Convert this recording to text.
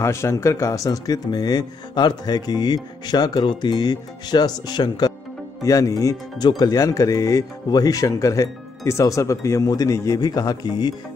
शंकर का संस्कृत में अर्थ है कि श करोति श शंकर, यानी जो कल्याण करे वही शंकर है। इस अवसर पर पीएम मोदी ने यह भी कहा कि।